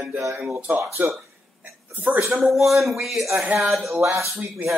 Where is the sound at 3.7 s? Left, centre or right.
Centre.